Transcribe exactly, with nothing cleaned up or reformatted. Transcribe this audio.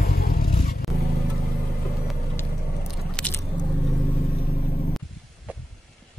(no speech)